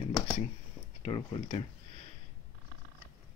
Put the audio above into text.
Unboxing चलो खोलते हैं।